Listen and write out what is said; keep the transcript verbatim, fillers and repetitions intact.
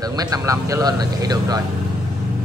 Từ mét năm mươi lăm trở lên là chạy được rồi.